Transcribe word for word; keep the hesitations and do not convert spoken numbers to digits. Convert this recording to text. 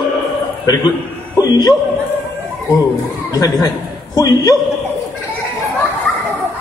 Very good. Hui yo. Oh, behind, behind. Hui yo.